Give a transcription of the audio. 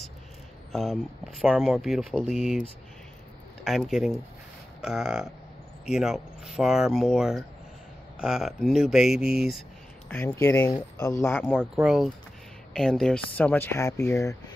Far more beautiful leaves. I'm getting, you know, far more new babies. I'm getting a lot more growth, and they're so much happier.